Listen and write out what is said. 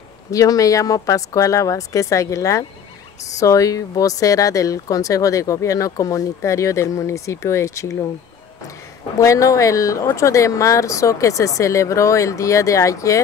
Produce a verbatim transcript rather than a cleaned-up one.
Yo me llamo Pascuala Vázquez Aguilar, soy vocera del Consejo de Gobierno Comunitario del municipio de Chilón. Bueno, el ocho de marzo que se celebró el día de ayer,